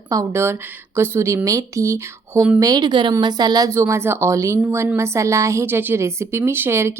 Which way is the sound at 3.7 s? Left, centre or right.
Right.